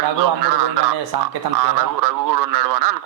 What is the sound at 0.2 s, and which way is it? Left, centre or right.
A man's voice, right.